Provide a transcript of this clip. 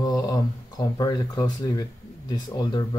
We'll compare it closely with this older